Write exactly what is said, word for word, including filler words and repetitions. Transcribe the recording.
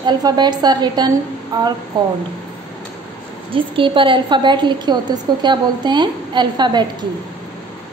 Alphabets are written are called. जिस की पर अल्फ़ाबेट लिखे होते हैं उसको क्या बोलते हैं? अल्फ़ाबेट की।